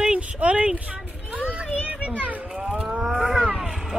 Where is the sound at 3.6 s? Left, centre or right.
Centre.